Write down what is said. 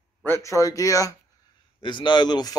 Retrogear. There's no little